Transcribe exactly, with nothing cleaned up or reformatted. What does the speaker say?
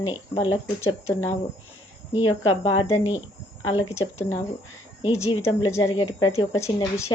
వాళ్ళకు చెప్తున్నావు. నీ యొక్క బాధని వాళ్ళకి చెప్తున్నావు. నీ జీవితంలో జరిగే ప్రతి ఒక్క చిన్న విషయం.